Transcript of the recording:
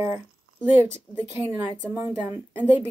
Lived the Canaanites among them, and they